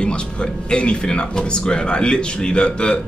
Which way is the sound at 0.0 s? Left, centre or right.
Centre.